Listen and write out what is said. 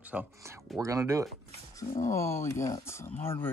So we're gonna do it. So we got some hardware.